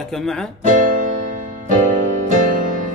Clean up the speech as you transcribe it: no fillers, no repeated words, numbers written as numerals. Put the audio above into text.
لكن مع.